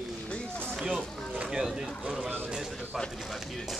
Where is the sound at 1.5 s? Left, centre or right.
Centre.